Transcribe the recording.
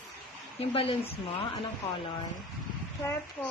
Yung balloons mo, anong color? Purple.